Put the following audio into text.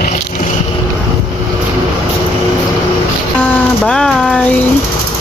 Bye!